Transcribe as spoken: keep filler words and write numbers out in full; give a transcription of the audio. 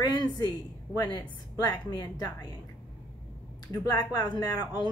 Frenzy when it's black men dying? Do Black Lives Matter only?